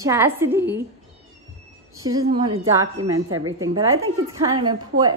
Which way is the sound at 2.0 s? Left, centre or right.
Centre.